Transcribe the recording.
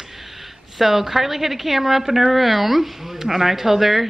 So Carly had a camera up in her room, and I told her